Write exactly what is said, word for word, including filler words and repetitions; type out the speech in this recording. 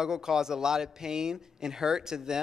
Caused a lot of pain and hurt to them.